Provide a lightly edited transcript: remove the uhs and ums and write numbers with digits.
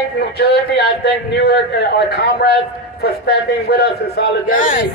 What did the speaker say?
New Jersey, I thank Newark and our comrades for standing with us in solidarity.